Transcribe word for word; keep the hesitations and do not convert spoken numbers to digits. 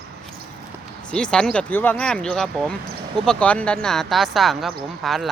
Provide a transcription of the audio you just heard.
สีสันก็ถือว่างามอยู่ครับผม อุปกรณ์ด้านหน้าตาสร้างครับผมผาน